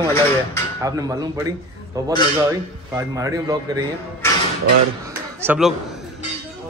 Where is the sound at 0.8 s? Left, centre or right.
Centre.